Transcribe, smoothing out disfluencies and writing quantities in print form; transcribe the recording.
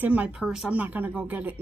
In my purse. I'm not going to go get it.